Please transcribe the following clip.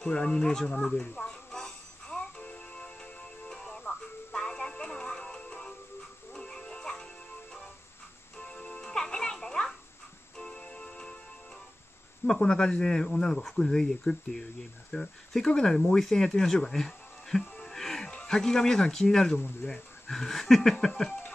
こういうアニメーションが見れる。まあこんな感じで、ね、女の子服脱いでいくっていうゲームなんですけど、せっかくなんでもう一戦やってみましょうかね。先が皆さん気になると思うんでね。